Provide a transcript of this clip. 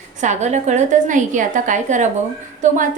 सागरला कळतच नाही की आता काय करावं. तो मात्र.